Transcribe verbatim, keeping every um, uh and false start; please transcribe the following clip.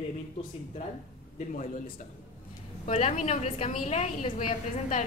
Elemento central del modelo del Estado. Hola, mi nombre es Camila y les voy a presentar.